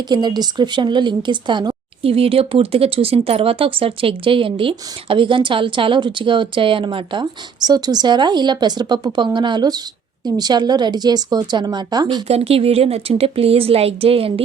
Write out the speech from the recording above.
కింద డిస్క్రిప్షన్లో లింక్ ఇస్తాను. ఈ వీడియో పూర్తిగా చూసిన తర్వాత ఒకసారి చెక్ చేయండి. అవి కానీ చాలా చాలా రుచిగా వచ్చాయి అనమాట. సో చూసారా, ఇలా పెసరపప్పు పొంగనాలు నిమిషాల్లో రెడీ చేసుకోవచ్చు అనమాట. మీకు కనుక ఈ వీడియో నచ్చుంటే ప్లీజ్ లైక్ చేయండి.